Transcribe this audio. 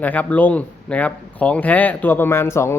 นะครับลงนะครับของแท้ตัวประมาณ